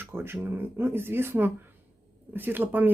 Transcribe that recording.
Пошкодженими. Ну і, звісно, світла пам'ять.